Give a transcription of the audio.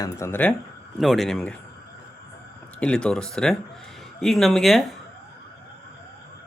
ಅಂತಂದರೆ ನೋಡಿ, ನಿಮಗೆ ಇಲ್ಲಿ ತೋರಿಸ್ತಾರೆ. ಈಗ ನಮಗೆ.